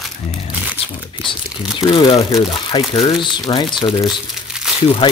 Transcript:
And that's one of the pieces that came through. Here are the hikers, right? So there's two